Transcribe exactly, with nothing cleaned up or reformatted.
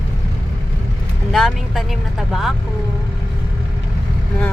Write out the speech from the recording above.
Ang daming tanim na tabako. Mga